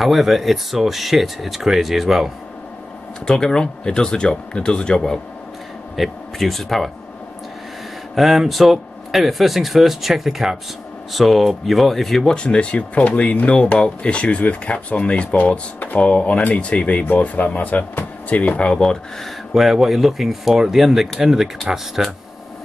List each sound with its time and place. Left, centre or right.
0.0 s speech: centre
3.3 s speech: centre
5.9 s speech: centre
8.1 s speech: centre
12.4 s speech: left
13.6 s speech: centre
18.7 s speech: centre
19.5 s speech: centre